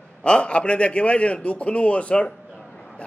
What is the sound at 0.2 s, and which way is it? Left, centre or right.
A man's voice, left.